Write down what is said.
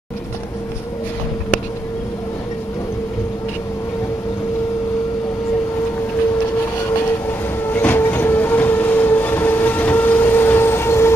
(no speech)